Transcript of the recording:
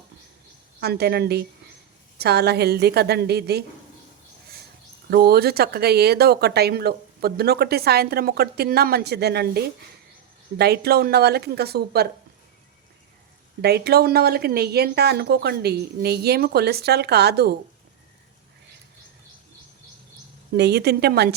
అంతేనండి. చాలా హెల్దీ కదండి ఇది. రోజు చక్కగా ఏదో ఒక టైంలో పొద్దున ఒకటి సాయంత్రం ఒకటి తిన్నా మంచిదేనండి. డైట్లో ఉన్న వాళ్ళకి ఇంకా సూపర్. డైట్లో ఉన్న వాళ్ళకి నెయ్యి ఏంటా అనుకోకండి, నెయ్యి ఏమి కొలెస్ట్రాల్ కాదు. నెయ్యి తింటే మంచి.